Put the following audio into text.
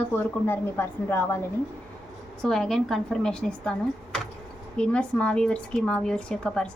కోరుకుంటున్నారు మీ పర్సన్ రావాలని. So again confirmation ఇస్తాను. యూనివర్స్ మా వ్యూవర్స్కి మా వ్యూవర్స్ యొక్క పర్సన్.